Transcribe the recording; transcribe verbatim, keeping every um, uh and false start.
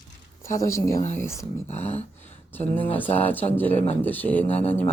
사도신경 하겠습니다. 전능하사 천지를 만드신 하나님.